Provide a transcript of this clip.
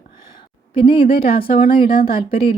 പിന്നെ ഇത് രാസവളം ഇടാൻ താല്പര്യമില്ല.